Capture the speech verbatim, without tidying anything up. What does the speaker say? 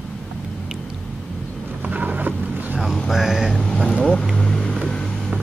Sampai penuh.